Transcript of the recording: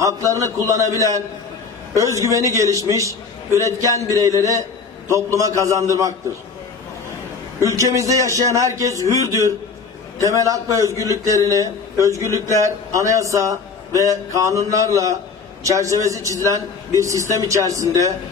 Haklarını kullanabilen, özgüveni gelişmiş, üretken bireyleri topluma kazandırmaktır. Ülkemizde yaşayan herkes hürdür. Temel hak ve özgürlüklerini, özgürlükler anayasa ve kanunlarla çerçevesi çizilen bir sistem içerisinde.